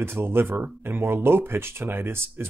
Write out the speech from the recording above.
To the liver, and more low-pitched tinnitus is